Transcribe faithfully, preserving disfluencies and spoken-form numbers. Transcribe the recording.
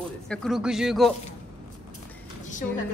ひゃくろくじゅうご。